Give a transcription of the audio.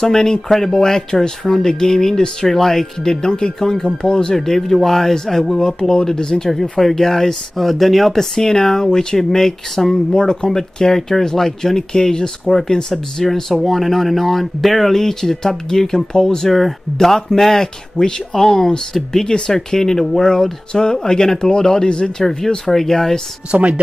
So many incredible actors from the game industry, like the Donkey Kong composer David Wise. I will upload this interview for you guys. Daniel Pesina, which makes some Mortal Kombat characters like Johnny Cage, Scorpion, Sub-Zero, and so on and on and on. Barry Leitch, the Top Gear composer. Doc Mack, which owns the biggest arcade in the world. So I'm gonna upload all these interviews for you guys. So my